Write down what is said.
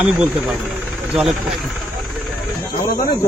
আমি বলতে পারবো না, জলের প্রশ্ন। আমরা জানি।